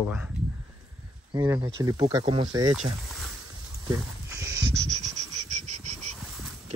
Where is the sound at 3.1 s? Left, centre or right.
Centre.